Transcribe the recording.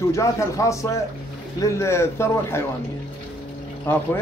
منتوجاتها الخاصة للثروه الحيوانية. أخوي.